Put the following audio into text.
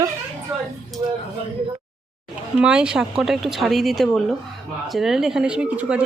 মা এই শাক কটা একটু ছাড়িয়ে দিতে বললো। জেনারেলি এখানে এসে আমি কিছু কাজে।